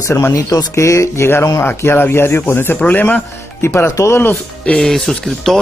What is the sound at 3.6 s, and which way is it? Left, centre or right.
Speech, left.